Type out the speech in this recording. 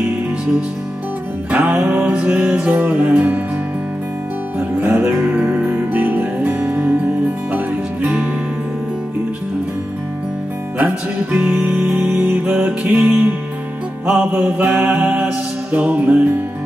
Jesus than houses or lands. I'd rather be led by his nail-pierced hand than to be the king of a vast domain.